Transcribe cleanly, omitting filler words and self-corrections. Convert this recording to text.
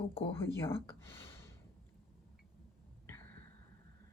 У кого як.